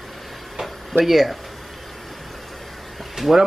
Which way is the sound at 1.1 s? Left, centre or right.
Centre.